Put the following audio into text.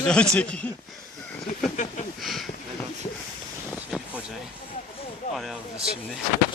Çekeyim. Şerif Hoca'yı araya alacağız şimdi.